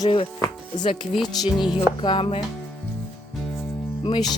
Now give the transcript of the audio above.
Вже заквітчені гілками. Ми ще